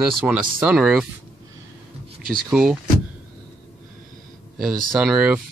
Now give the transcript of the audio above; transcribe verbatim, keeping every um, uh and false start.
This one a sunroof, which is cool. There's a sunroof.